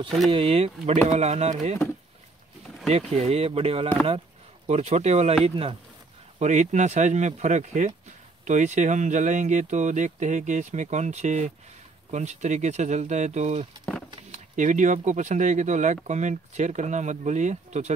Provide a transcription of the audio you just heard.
चलिए ये बड़े वाला अनार है, देखिए ये बड़े वाला अनार और छोटे वाला इतना और इतना साइज में फ़र्क है। तो इसे हम जलाएंगे तो देखते हैं कि इसमें कौन से तरीके से जलता है। तो ये वीडियो आपको पसंद आएगी तो like comment share करना मत भूलिए। तो चलिए।